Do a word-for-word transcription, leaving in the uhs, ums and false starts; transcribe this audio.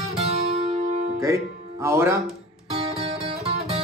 Ok, ahora.